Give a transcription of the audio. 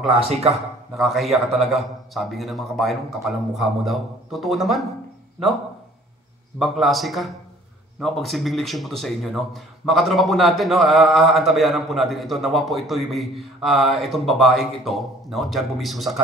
Klase ka, nakakahiya ka talaga. Sabi nga ng mga kabayan, kapalang mukha mo daw. Totoo naman, no? Ibang klase ka. No, pagsilbing leksyon po to sa inyo, no? Mga katropa po natin, no, antabayanan po natin ito. Nawa po ito yung itong babaeng ito, no, diyan po mismo sa